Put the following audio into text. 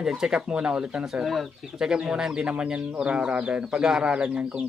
Check up muna ulit ano, sir. Check up muna, hindi naman yan ura-urada. Pag-aaralan yan kung